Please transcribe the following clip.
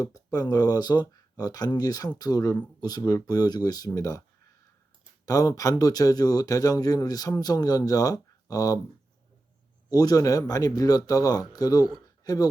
폭발을 봐서 단기 상투를 모습을 보여주고 있습니다. 다음은 반도체주 대장주인 우리 삼성전자 오전에 많이 밀렸다가 그래도 회복.